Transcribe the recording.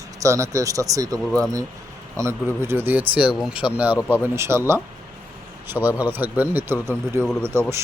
China crest আছে, ইতোপূর্বে আমি অনেকগুলো ভিডিও দিয়েছি এবং সামনে আরও পাবেন ইনশাআল্লাহ। সবাই ভালো থাকবেন। নিত্য নতুন ভিডিওগুলো পেতে অবশ্যই।